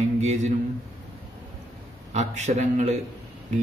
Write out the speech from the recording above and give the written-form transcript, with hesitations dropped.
ലാംഗ്വേജിനും അക്ഷരങ്ങൾ.